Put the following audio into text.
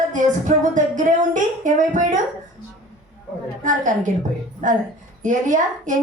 యేసు ప్రభు దగ్గరే ఉండి ఏమైపోయాడు? నరకానికి వెళ్ళిపోయాడు. ఏలియా ఏం